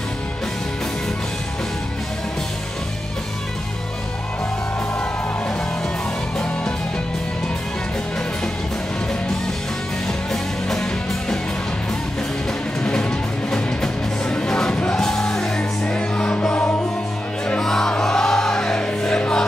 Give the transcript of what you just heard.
It's in my blood, it's in my bones, it's in my heart, it's in my